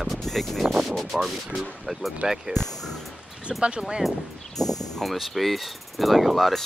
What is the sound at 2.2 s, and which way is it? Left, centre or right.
Speech, centre.